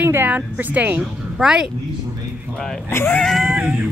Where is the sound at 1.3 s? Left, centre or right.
Centre.